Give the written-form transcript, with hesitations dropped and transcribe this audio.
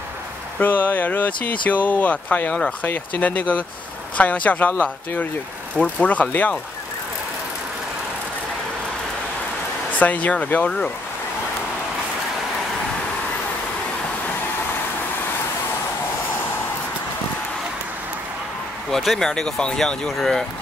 热呀热气球啊！太阳有点黑呀，今天那个太阳下山了，这个也不是很亮了。三星的标志吧。我这边这个方向就是。